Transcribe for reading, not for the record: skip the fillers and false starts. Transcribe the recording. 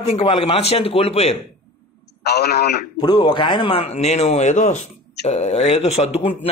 ఇంక వాళ్ళకి మనశ్శాంతి కోల్పోయారు. అవునవును. ఇప్పుడు ఒక ఆయన నేను ఏదో సర్దుకుంటున్నా.